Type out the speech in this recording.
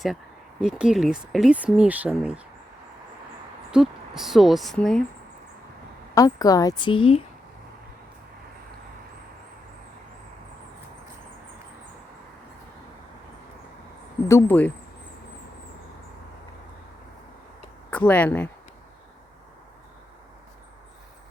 Який ліс? Ліс мішаний. Тут сосни, акації. Дуби, клени.